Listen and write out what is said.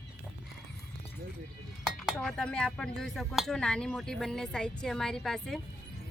તો તમે આ પણ જોઈ શકો છો, નાની મોટી બંને સાઈઝ છે અમારી પાસે.